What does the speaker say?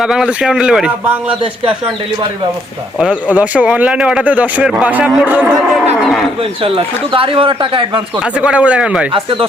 Bangladesh cash on delivery. Bangladesh cash on ডেলিভারির ব্যবস্থা। দর্শক অনলাইনে অর্ডার দিয়ে দর্শকের বাসা পর্যন্ত ইনশাল্লাহ, শুধু গাড়ি ভাড়ার টাকা অ্যাডভান্স করতে। আজকে কটা করে দেখান ভাই? আজকে।